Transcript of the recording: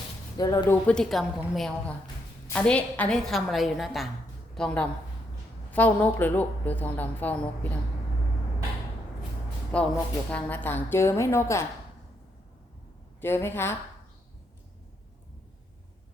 เดี๋ยวเราดูพฤติกรรมของแมวค่ะ อันนี้ทำอะไรอยู่หน้าต่าง ทองดำเฝ้านกเลยลูกดูทองดำเฝ้านกพี่น้องเฝ้านกอยู่ข้างหน้าต่าง เจอไหมนกอ่ะ เจอไหมครับ